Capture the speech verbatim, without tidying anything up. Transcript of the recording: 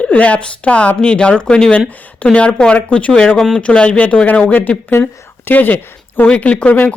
অ্যাপসটা আপনি ডাউনলোড করে নেবেন। তো নেওয়ার পর কিছু এরকম চলে আসবে। তো এখানে ওকে টিপবেন, ঠিক আছে, ওকে ক্লিক করবেন।